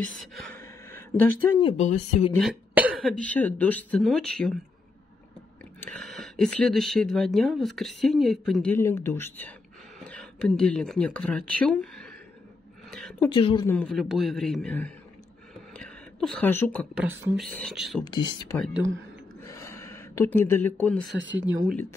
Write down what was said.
Дождя не было сегодня. Обещают дождь ночью. И следующие 2 дня, в воскресенье и в понедельник дождь. В понедельник мне к врачу. Ну, дежурному в любое время. Ну, схожу, как проснусь, часов 10 пойду. Тут недалеко, на соседней улице.